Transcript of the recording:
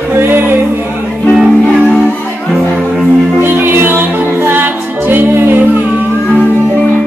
Pray that you'll come back today.